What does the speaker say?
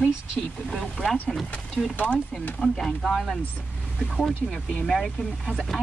Police Chief Bill Bratton to advise him on gang violence. The courting of the American has